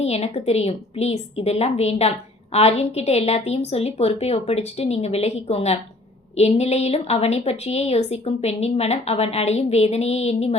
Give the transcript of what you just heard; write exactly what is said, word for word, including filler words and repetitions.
எனக்கு தெரியும். ப்ளீஸ் இதெல்லாம் வேண்டாம். ஆர்யன் கிட்ட எல்லாத்தையும் சொல்லி பொறுப்பை ஒப்படைச்சிட்டு நீங்க விலகிக்கோங்க. எந்நிலையிலும் அவனை பற்றியே யோசிக்கும் பெண்ணின் மனம் அவன் அடையும் வேதனையை எண்ணி.